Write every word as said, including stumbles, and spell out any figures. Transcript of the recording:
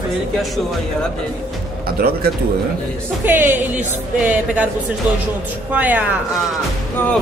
Foi ele que achou aí, era dele. A droga que é tua, né? Isso. Por que eles é, pegaram vocês dois juntos? Qual é a... a... Não,